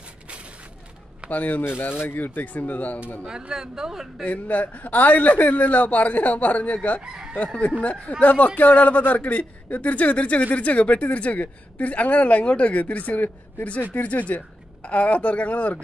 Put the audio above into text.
പണിയൊന്നുമില്ല, എല്ലാം ക്യൂടെക്സിന്റെ സാധനം തന്നെ. ഇല്ല, ആ ഇല്ല ഇല്ല ഇല്ല, പറഞ്ഞേക്കാം. പിന്നെ ഞാൻ പൊക്കെ അവിടെ എളുപ്പം തിരക്കടി. തിരിച്ചു തിരിച്ചു തിരിച്ചു പെട്ടി തിരിച്ചു വെക്ക്. തിരിച്ച് അങ്ങനല്ല, ഇങ്ങോട്ട് വെക്ക്. തിരിച്ച് തിരിച്ച് തിരിച്ച് വെച്ച് ആ തുറക്ക്, അങ്ങനെ തുറക്ക്.